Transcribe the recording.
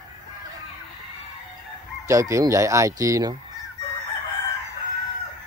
Chơi kiểu như vậy ai chi nữa.